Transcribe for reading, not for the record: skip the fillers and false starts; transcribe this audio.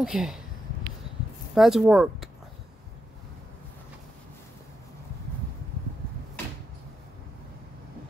Okay. Back to work.